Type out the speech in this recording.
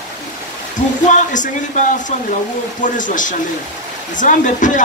Pourquoi esengeli bafandela yango mpo ezwa chaleur? Nzambe mpe.